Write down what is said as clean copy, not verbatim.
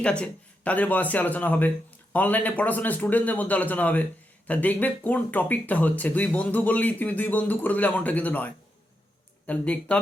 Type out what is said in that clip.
আছে, তাদের বয়সে আলোচনা হবে। অনলাইনে পড়াশোনার স্টুডেন্টদের মধ্যে আলোচনা হবে। তা দেখবে কোন টপিকটা হচ্ছে। দুই বন্ধু বললেই তুমি দুই বন্ধু করে দিলে এমনটা কিন্তু নয়। তাহলে দেখতে হবে।